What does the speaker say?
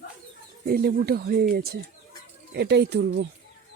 এই লেবুটা হয়ে গেছে, এটাই তুলবো।